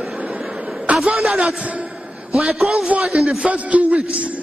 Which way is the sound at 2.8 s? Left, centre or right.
Right.